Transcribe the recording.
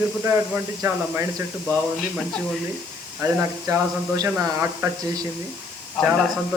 తిరుపతి అటువంటి చాలా mind set బాగుంది, మంచిగా ఉంది. అది నాకు చాలా సంతోషం, నా హార్ట్ టచ్ చేసింది. చాలా సంతోషం.